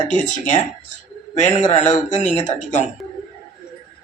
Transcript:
தட்டி வச்சுருக்கேன். வேணுங்கிற அளவுக்கு நீங்கள் தட்டிக்கோங்க.